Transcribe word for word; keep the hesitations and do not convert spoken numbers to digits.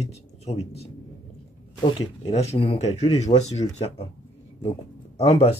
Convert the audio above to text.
Sur huit. Ok, et là je finis mon calcul et je vois si je tiens un. Donc un, bah,